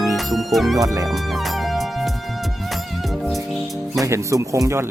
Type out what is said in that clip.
มีซุ้มโค้งยอดแหลมนะครับ เมื่อเห็นซุ้มโค้งยอด